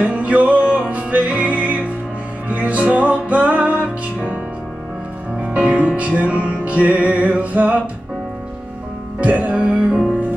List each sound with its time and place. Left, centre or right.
0.0 s music: right
5.4 s music: right
9.2 s music: right